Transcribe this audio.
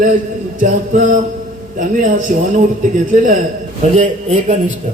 त्यांनी आज सेवानिवृत्ती घेतलेली आहे. म्हणजे एकनिष्ठ.